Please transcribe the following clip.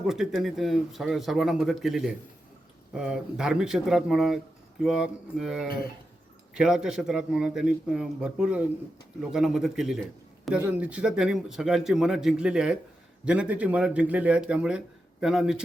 गोष्टीत त्यांनी सर्वांना मदत केलेली आहे. धार्मिक क्षेत्रात म्हणा किंवा खेळाच्या क्षेत्रात म्हणा, त्यांनी भरपूर लोकांना मदत केलेली आहे. त्याचं निश्चितच त्यांनी सगळ्यांची मनं जिंकलेली आहेत, जनतेची मनं जिंकलेली आहेत. त्यामुळे त्यांना निश्चित.